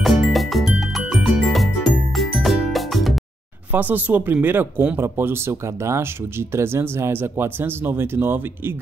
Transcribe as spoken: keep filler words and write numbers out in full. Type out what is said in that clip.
Faça sua primeira compra após o seu cadastro de trezentos reais a quatrocentos e noventa e nove reais e